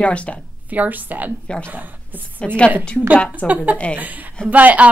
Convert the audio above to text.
Fjaerstad. Fjaerstad. Fjaerstad. It's got the two dots over the A. But